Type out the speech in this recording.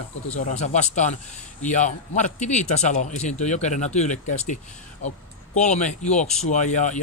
Kotiseuransa vastaan. Ja Martti Viitasalo esiintyi jokerina tyylikkäästi. 3 juoksua ja